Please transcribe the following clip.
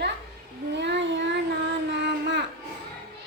ಜ್ಞ ಯ ನ ನ ಮ.